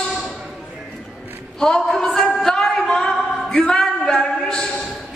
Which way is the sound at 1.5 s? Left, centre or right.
Centre.